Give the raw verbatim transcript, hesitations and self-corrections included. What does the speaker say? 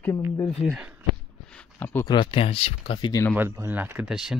के मंदिर फिर आपको करवाते हैं आज काफ़ी दिनों बाद भोलेनाथ के दर्शन।